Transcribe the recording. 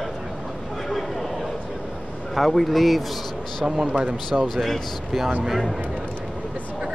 How we leave someone by themselves there, it's beyond me.